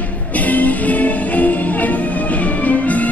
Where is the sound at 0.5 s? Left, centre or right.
Left.